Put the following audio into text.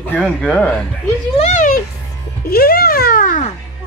Doing good. Use your legs. Yeah.